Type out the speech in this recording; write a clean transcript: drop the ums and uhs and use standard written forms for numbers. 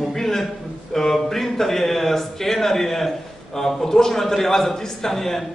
Mobilne printerje, skenerje, potrošni material za tiskanje.